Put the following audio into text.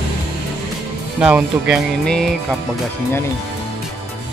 Nah, untuk yang ini kap bagasinya nih.